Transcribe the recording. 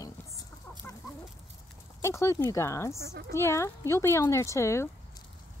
Including you guys. Yeah, you'll be on there too.